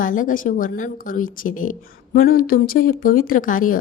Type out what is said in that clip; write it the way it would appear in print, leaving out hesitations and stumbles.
बालक असे वर्णन करू इच्छिते. म्हणून तुमचे हे पवित्र कार्य.